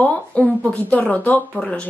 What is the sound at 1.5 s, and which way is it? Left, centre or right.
Speech, centre.